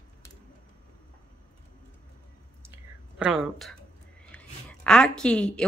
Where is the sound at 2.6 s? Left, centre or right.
Centre.